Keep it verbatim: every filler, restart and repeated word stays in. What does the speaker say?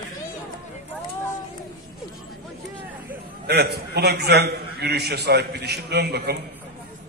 Evet, bu da güzel yürüyüşe sahip bir dişi. Dön bakalım.